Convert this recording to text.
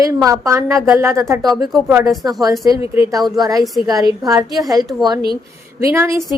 પાનના ગલ્લા તથા tobacco પ્રોડક્ટ્સના wholesale વિક્રેતાઓ દ્વારા ઈ સિગારેટ ભારતીય હેલ્થ વોર્નિંગ વિનાની.